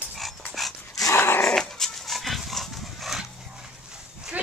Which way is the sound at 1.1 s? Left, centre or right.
Left.